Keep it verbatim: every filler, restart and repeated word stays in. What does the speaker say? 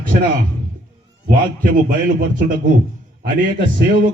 రక్షణ వాక్యము బయలుపరచుటకు అనేక సేవ.